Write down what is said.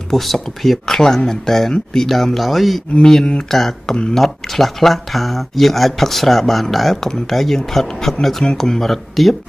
ពោះសុខភាពខ្លាំងមែនទែន។ ពីដើមឡើយមានការកំណត់ខ្លះៗថាយើងអាចផឹកស្រាបានដែរ ក៏ប៉ុន្តែយើងផឹកនៅក្នុងកម្រិតទាប។